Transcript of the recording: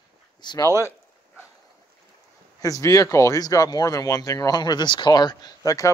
Smell it? His vehicle, he's got more than one thing wrong with his car. That cup.